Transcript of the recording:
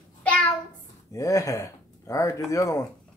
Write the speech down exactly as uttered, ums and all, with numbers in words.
Bounce. Yeah. All right, do the other one.